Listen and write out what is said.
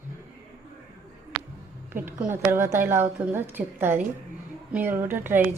పెట్టుకున్న తర్వాత ఎలా అవుతుందో చెప్తుంది. మీరు కూడా ట్రై.